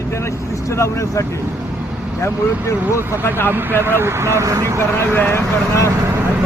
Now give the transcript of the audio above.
त्यांना शिस्त लावण्यासाठी. त्यामुळे ते रोज सकाळच्या अमुक टायमाला उठणार, रनिंग करणार, व्यायाम करणार. आणि.